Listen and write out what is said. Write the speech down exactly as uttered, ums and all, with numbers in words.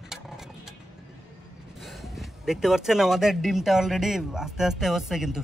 দেখতে পাচ্ছেন আমাদের ডিমটা অলরেডি আস্তে আস্তে হচ্ছে কিন্তু।